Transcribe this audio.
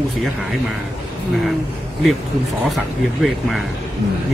เสียหายมานะฮะเรียกคุณสอศักดิ์เพียรเวชมา